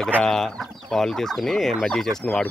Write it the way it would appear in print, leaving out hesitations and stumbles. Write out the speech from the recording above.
దగ్గర పాలు తీసుకుని మజ్జిగ చేసుకుని వాడుకుంటారు.